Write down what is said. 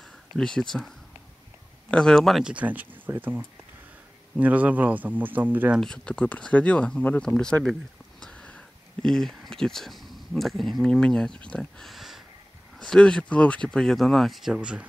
Лисица. Я смотрел маленький экранчик, поэтому не разобрал. Там, может, там реально что-то такое происходило. Смотрю, там лиса бегает. И птицы. Ну, так они меняются местами. В следующей ловушке поеду. Она, как я уже.